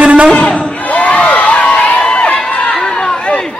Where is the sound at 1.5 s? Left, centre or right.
Left.